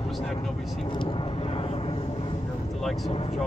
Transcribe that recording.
Was Nobody seen with the likes of